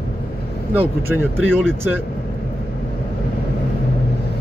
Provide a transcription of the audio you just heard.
Na uključenju tri ulice.